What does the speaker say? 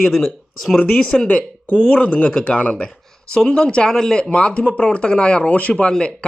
ഇതിന് സ്മൃതീശന്റെ കൂറ് നിങ്ങൾക്ക് കാണണ്ടേ? സ്വന്തം ചാനലിലെ മാധ്യമപ്രവർത്തകനായ റോഷിപാലിനെ